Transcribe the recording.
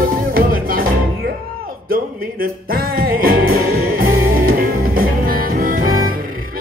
Zero and my love don't mean a thing.